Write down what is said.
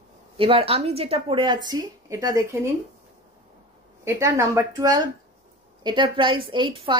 এবার আমি যেটা পরে আছি এটা দেখে নিন, এটা নাম্বার 12, এটার প্রাইস 85।